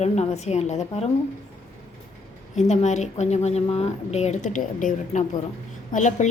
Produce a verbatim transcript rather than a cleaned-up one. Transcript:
அவசியம் இல்லை. அதை பாருங்க, இந்த மாதிரி கொஞ்சம் கொஞ்சமாக இப்படி எடுத்துகிட்டு இப்படி உருட்டினா போகிறோம். முதல்ல பிள்ளை.